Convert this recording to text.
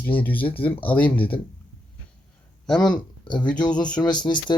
1700'e dedim alayım dedim. Hemen video uzun sürmesini istemiyorum.